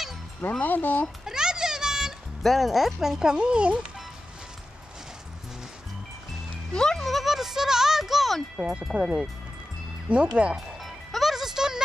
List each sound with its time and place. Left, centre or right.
0.5 s speech: left
1.2 s children playing: centre
2.4 s speech: centre; by 3.8 s right
6.7 s speech: centre
7.1 s music: centre
8.6 s speech: right
10.8 s music: centre